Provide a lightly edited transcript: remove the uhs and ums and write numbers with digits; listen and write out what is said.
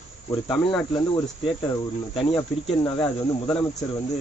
ஒரு தமிழ்நாட்டிலேருந்து ஒரு ஸ்டேட்டை ஒன்று தனியாக பிரிக்கணும்னாவே அது வந்து முதலமைச்சர் வந்து.